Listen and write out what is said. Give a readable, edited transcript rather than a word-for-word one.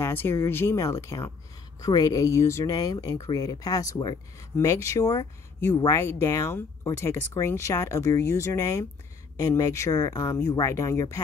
Has here your Gmail account. Create a username and create a password. Make sure you write down or take a screenshot of your username and make sure you write down your